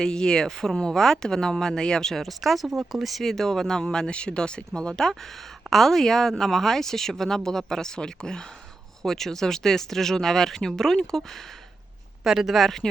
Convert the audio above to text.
Її формувати. Вона в мене, я вже розказувала колись відео, вона в мене ще досить молода, але я намагаюся, щоб вона була парасолькою. Хочу, завжди стрижу на верхню бруньку перед верхньою.